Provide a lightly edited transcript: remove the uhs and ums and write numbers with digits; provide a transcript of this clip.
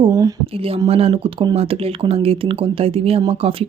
ಇಲ್ಲಿ ಅಮ್ಮ ನಾನು ಕುತ್ಕೊಂಡು ಮಾತುಗಳು ಹೇಳ್ಕೊಂಡು ಹಂಗೆ ತಿನ್ಕೊತಾ ಇದ್ದೀವಿ. ಅಮ್ಮ ಕಾಫಿ.